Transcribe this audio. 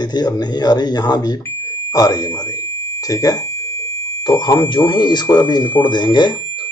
थी, अब नहीं आ रही, यहाँ भी आ रही है हमारी, ठीक है। तो हम जो ही इसको अभी इनपुट देंगे।